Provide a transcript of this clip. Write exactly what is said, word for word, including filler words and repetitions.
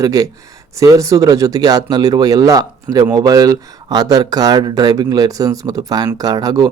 ಸೇರಿಸೋದ್ರ ಜೊತೆಗೆ ಆತನಲ್ಲಿರುವ ಎಲ್ಲ, ಅಂದರೆ mobile, Aadhaar card, driving licence ಮತ್ತು ಪ್ಯಾನ್ ಕಾರ್ಡ್ ಹಾಗೂ.